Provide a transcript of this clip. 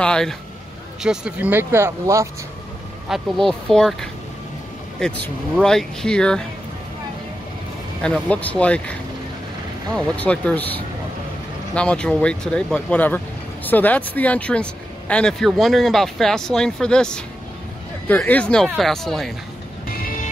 Just if you make that left at the little fork, it's right here. And it looks like, oh, it looks like there's not much of a wait today, but whatever. So that's the entrance. And if you're wondering about fast lane for this, there is no fast lane.